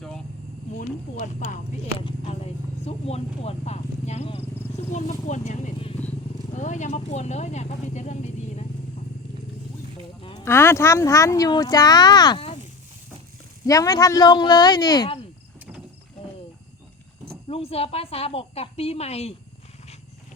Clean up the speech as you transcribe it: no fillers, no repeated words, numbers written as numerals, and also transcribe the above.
หมุนป่วนเปล่าพี่เอ็นอะไรสุมนป่วนเปล่ายังสุมนมาป่วนยังเนี่ย เอออย่ามาป่วนเลยเนี่ยก็มีแต่เรื่องดีๆนะ เออนะ ทำทันอยู่จ้า ยังไม่ทันลงเลยนี่ เออ ลุงเสือป้าสาบอกกลับปีใหม่